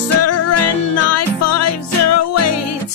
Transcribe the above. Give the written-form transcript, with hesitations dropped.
NI 508.